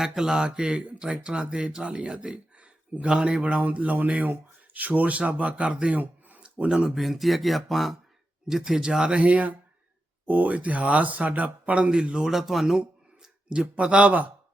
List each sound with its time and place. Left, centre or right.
0.0 s a man's voice: centre; by 2.1 s right
2.2 s a sound: right
3.1 s speech: right
3.6 s speech: right
6.0 s a sound: right
6.7 s a man's voice: centre
6.9 s speech: centre
8.4 s a man's voice: centre
9.2 s speech: right
11.9 s speech: right
12.2 s a man's voice: centre
13.7 s speech: right